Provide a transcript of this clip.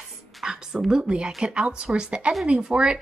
Absolutely, I could outsource the editing for it.